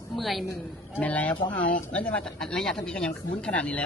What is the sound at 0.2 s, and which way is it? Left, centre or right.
Speech, centre.